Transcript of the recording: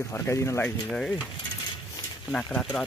फर्काइदिन लागिसक्यो है। नाक रातो।